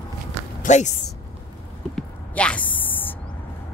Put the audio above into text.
Place. Yes.